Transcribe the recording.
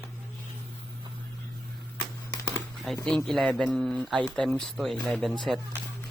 I think 11 items to eh, 11 set.